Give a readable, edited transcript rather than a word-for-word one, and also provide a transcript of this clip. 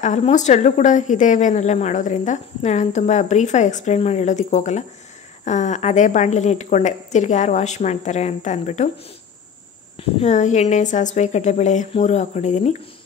Almost ಎಲ್ಲರೂ ಕೂಡ ಇದೇ ವೇನಲ್ಲೇ ಮಾಡೋದ್ರಿಂದ ನಾನು ತುಂಬ ಬ್ರೀಫಾಗಿ ಎಕ್ಸ್ಪ್ಲೇನ್ ಮಾಡಿ ಹೇಳೋದಕ್ಕೆ ಹೋಗಲ್ಲ. ಅದೇ ಬಾಣಲೆನೇ ಇಟ್ಕೊಂಡೆ, ತಿರ್ಗಿ ಯಾರು ವಾಶ್ ಮಾಡ್ತಾರೆ ಅಂತ ಅಂದ್ಬಿಟ್ಟು. ಎಣ್ಣೆ, ಸಾಸಿವೆ, ಕಡಲೆಬೇಳೆ ಮೂರು ಹಾಕ್ಕೊಂಡಿದ್ದೀನಿ.